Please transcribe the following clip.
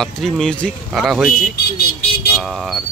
মাতৃ মিউজিক আনা হয়েছে। আর